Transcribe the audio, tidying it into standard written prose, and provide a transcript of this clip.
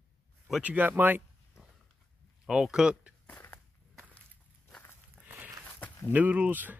What you got, Mike? All cooked. Noodles.